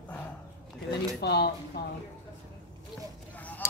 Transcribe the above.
Okay, then you fall.